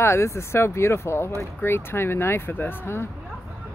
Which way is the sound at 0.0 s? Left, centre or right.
Left.